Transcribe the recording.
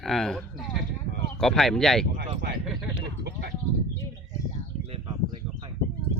กอไผ่มันใหญ่ เล่นแบบเล่นก็ไผ่